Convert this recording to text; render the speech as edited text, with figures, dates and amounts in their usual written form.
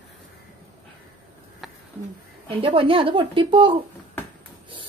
എന്റെ പൊന്നെ, അത് പൊട്ടിപ്പോകും.